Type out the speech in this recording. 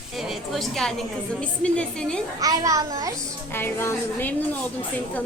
Evet, hoş geldin kızım. İsmin ne senin? Ervanur. Ervanur. Memnun oldum seni.